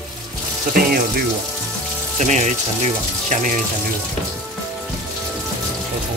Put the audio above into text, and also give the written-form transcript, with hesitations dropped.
这边也有滤网，这边有一层滤网，下面有一层滤网。我从